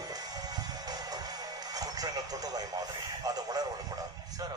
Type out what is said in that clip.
குற்றங்கள் தொட்டதாய் மாதிரி அதை உணர விடக்கூடாது. சார்.